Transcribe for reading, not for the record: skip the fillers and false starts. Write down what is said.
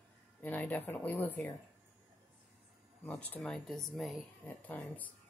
And I definitely live here, much to my dismay at times.